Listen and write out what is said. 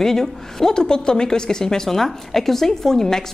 Vídeo. Um outro ponto também que eu esqueci de mencionar é que o Zenfone Max